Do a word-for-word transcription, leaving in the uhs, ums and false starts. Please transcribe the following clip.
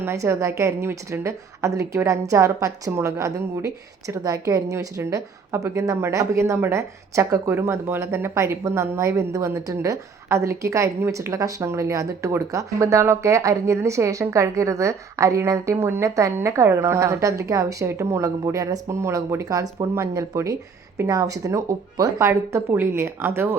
നന്നായി ചെറുതാക്കി അരിഞ്ഞു വെച്ചിട്ടുണ്ട്. അതിലേക്ക് ഒരു അഞ്ചാറ് പച്ചമുളക് അതും കൂടി ചെറുതാക്കി അരിഞ്ഞു വെച്ചിട്ടുണ്ട്. അപ്പോഴേക്കും നമ്മുടെ അപ്പോഴേക്കും നമ്മുടെ ചക്കക്കുരും അതുപോലെ തന്നെ പരിപ്പും നന്നായി വെന്ത് വന്നിട്ടുണ്ട്. അതിലേക്ക് അരിഞ്ഞു വെച്ചിട്ടുള്ള കഷ്ണങ്ങളില്ലേ അതിട്ട് കൊടുക്കുക. കരിമ്പന്താളൊക്കെ അരിഞ്ഞതിന് ശേഷം കഴുകരുത്, അരിയണതിന് മുന്നേ തന്നെ കഴുകണം. എന്നിട്ട് അതിലേക്ക് ആവശ്യമായിട്ട് മുളക് പൊടി, അര സ്പൂൺ മുളക് പൊടി, കാൽ സ്പൂൺ മഞ്ഞൾപ്പൊടി, പിന്നെ ആവശ്യത്തിന് ഉപ്പ്, പഴുത്ത പുളിയില്ലേ അത്.